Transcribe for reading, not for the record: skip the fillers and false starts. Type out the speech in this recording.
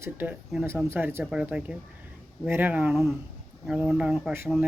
വെച്ചിട്ട് ഇങ്ങനെ സംസാരിച്ചപ്പോഴത്തേക്ക് വിര കാണും, അതുകൊണ്ടാണ് ഭക്ഷണം.